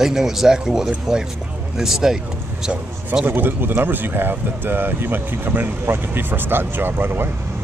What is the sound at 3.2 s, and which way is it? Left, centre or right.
Speech, right.